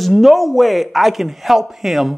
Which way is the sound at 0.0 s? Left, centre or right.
Centre.